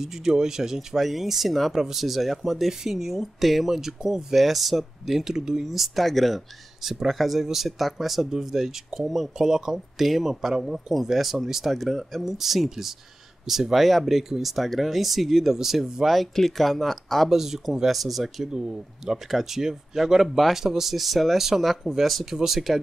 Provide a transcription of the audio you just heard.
Vídeo de hoje a gente vai ensinar para vocês aí a como definir um tema de conversa dentro do Instagram. Se por acaso aí você tá com essa dúvida aí de como colocar um tema para uma conversa no Instagram, é muito simples. Você vai abrir aqui o Instagram, em seguida você vai clicar na abas de conversas aqui do aplicativo e agora basta você selecionar a conversa que você quer.